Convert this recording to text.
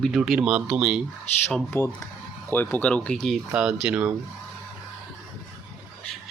ভিডিওটির মাধ্যমে সম্পদ কয় প্রকার ও কী কী তা জেনে নাও।